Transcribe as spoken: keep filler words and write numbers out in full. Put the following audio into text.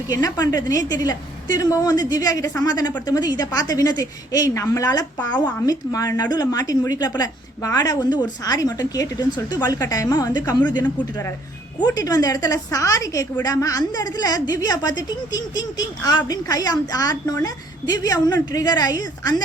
என்ன பண்றதுனே தெரியல. திரும்பவும் வந்து திவ்யா கிட்ட சமாதானப்படுத்தும் போது இதை பார்த்த வினோத், ஏய் நம்மளால பாவம் அமித் மா நடுவில் மாட்டின் முழிக்கல போல, வாடா வந்து ஒரு சாரி மட்டும் கேட்டுட்டுன்னு சொல்லிட்டு வலுக்கட்டாயமா வந்து கமருதீனை கூட்டிட்டு வராரு. கூட்டிட்டு வந்த இடத்துல சாரி கேட்க விடாம அந்த இடத்துல திவ்யா பார்த்து டிங் டிங் டிங் டிங் அப்படின்னு கை ஆட்டினோன்னு திவ்யா இன்னும் ட்ரிகர் ஆகி அந்த.